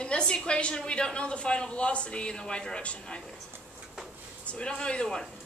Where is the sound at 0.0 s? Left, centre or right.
Centre.